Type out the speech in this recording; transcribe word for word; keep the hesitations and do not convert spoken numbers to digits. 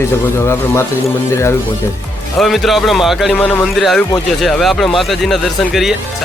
જોઈ શકો છો, હવે આપણે માતાજીના મંદિરે આવી પહોંચ્યા છે. હવે મિત્રો, આપણે મહાકાળી માના મંદિરે આવી પહોંચ્યા છે. હવે આપણે માતાજીના દર્શન કરીએ.